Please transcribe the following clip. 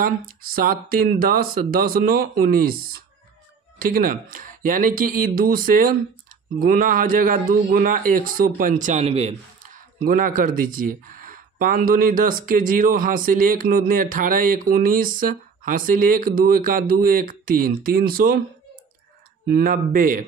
7 3 10, 10 9 19, ठीक ना। यानी कि ये 2 से गुना हो जाएगा, 2 गुना 195 गुना कर दीजिए। 5 दूनी 10 के 0 हासिल 1, 9 दूनी 18, 1 19 हासिल 1, 2 1 2 1 3, 390।